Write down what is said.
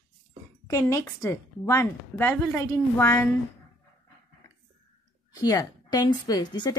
Okay, next 1. Where will write in 1? Here, 10 space. This is a